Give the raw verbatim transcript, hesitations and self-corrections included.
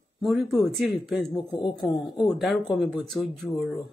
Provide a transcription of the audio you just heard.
Mo rí pé ò tí repent, mo kàn ó kàn ó dárúkọ mi bò tó ju ọ̀rọ̀.